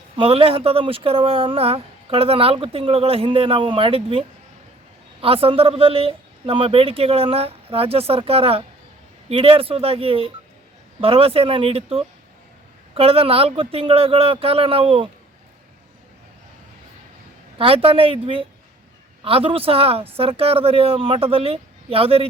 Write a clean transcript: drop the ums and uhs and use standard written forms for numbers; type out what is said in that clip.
ಮೊದಲನೇ ಹಂತದ ಮುಷ್ಕರವನ್ನು ಕಳೆದ 4 ತಿಂಗಳುಗಳ ಹಿಂದೆ ನಾವು ಮಾಡಿದ್ವಿ. ಆ ಸಂದರ್ಭದಲ್ಲಿ ನಮ್ಮ ಬೇಡಿಕೆಗಳನ್ನು ರಾಜ್ಯ ಸರ್ಕಾರ ಈಡೇರಿಸುವುದಾಗಿ ಭರವಸೆಯನ್ನು ನೀಡಿತ್ತು. ಕಳೆದ 4 ತಿಂಗಳುಗಳ ಕಾಲ ನಾವು ಕಾಯ್ತಾನೇ ಇದ್ವಿ. ಆದರೂ ಸಹ ಸರ್ಕಾರದ ಮಟ್ಟದಲ್ಲಿ ಯಾವುದೇ ರೀತಿ.